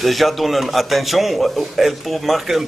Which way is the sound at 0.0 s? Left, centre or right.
Centre.